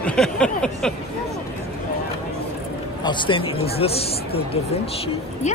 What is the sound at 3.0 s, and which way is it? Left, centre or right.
Speech, centre.